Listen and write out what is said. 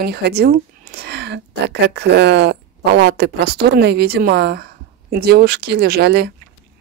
Не ходил, так как палаты просторные, видимо, девушки лежали.